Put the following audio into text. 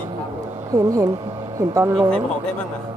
เห็นตอนลง ใครบอกได้มั่งอ่ะ